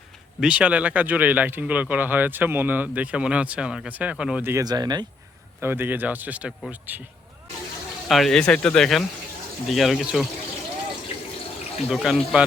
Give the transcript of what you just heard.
বিশাল এলাকা জুড়ে এই লাইটিংগুলো করা হয়েছে দেখে মনে হচ্ছে আমার কাছে। এখন ওইদিকে যায় নাই, তাই ওইদিকে যাওয়ার চেষ্টা করছি। আর এই সাইডটা দেখেন, এদিকে আরও কিছু দোকানপাট।